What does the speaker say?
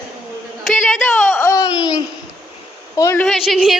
ফেলে দাও, old fashion নিয়ে।